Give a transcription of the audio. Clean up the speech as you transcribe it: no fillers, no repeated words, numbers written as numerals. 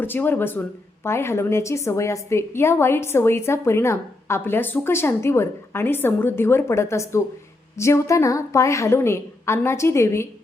खुर्चीवर बसून पाय हलवण्याची सवय असते. या वाईट सवयीचा परिणाम आपल्या सुखशांतीवर आणि समृद्धीवर पडत असतो. जेवताना पाय हलवणे अन्नाची देवी.